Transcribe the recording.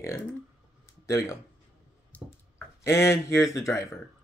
And there we go. And here's the driver.